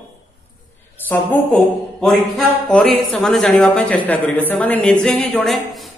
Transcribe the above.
ସବୁକୁ ପରୀକ୍ଷା କରି ସେମାନେ ଜାଣିବା ପାଇଁ ଚେଷ୍ଟା କରିବେ। ସେମାନେ ନିଜେ ହିଁ ଜଣେ।